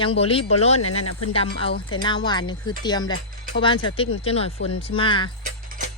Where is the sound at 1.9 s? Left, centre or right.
Centre.